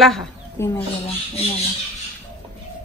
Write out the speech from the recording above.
Laha. Tina gela, ina laha.